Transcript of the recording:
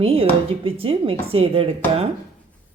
യോജിപ്പിച്ച് മിക്സ് ചെയ്തെടുക്കാം.